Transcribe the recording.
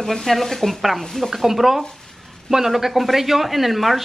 Les voy a enseñar lo que compramos. Lo que compró, bueno, lo que compré yo en el.